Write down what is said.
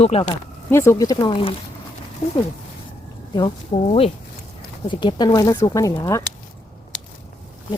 สุกแล้วค่ะ มีสุกอยู่จักหน่อยหนึ่ง เดี๋ยว โอ้ย มันสิเก็บแต่หน่วยมันสุกมานี่ล่ะ